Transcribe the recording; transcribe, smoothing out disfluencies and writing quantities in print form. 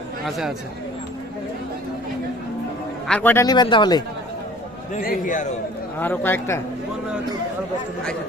আচ্ছা আচ্ছা, আর কয়টা নেবেন তাহলে? দেখি আরো। আরো কয়েকটা।